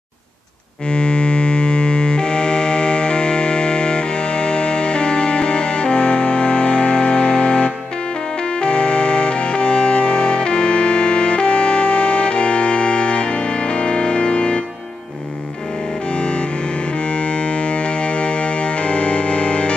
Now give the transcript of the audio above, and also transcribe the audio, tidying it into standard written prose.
(no speech)